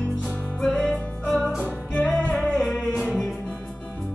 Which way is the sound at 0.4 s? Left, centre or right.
Centre.